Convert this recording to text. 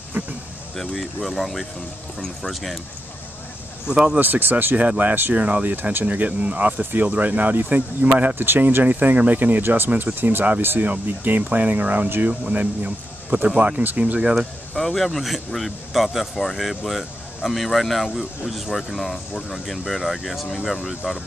That we're a long way from the first game. With all the success you had last year and all the attention you're getting off the field right now, do you think you might have to change anything or make any adjustments with teams obviously, be game planning around you when they put their blocking schemes together? We haven't really thought that far ahead, but I mean, right now we're just working on getting better, I guess. I mean, we haven't really thought about